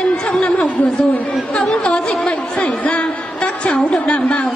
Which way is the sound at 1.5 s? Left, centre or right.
Left.